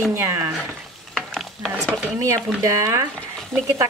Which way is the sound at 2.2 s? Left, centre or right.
Right.